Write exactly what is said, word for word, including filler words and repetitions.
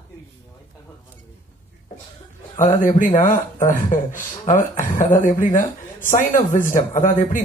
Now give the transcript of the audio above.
அதாவது எப்படின்னா அதாவது எப்படின்னா sign of wisdom. அதாவது எப்படி.